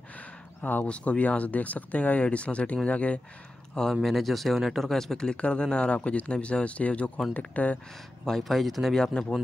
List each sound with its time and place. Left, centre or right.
0.8 s speech: left
3.9 s speech: centre; by 7.8 s left
8.3 s speech: centre
8.9 s speech: centre